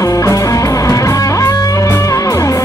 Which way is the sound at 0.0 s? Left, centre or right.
Left.